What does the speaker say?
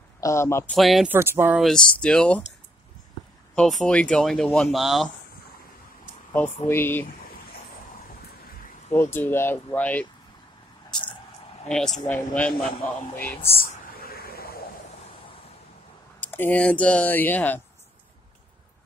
My plan for tomorrow is still hopefully going to 1 mile. Hopefully we'll do that right, I guess right when my mom leaves. And yeah.